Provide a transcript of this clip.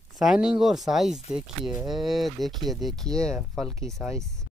Shining और size देखिए, देखिए देखिए फल की साइज़।